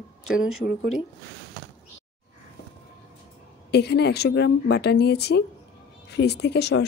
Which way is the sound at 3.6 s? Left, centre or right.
Left.